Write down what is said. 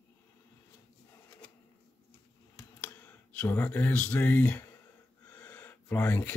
So that is the Flying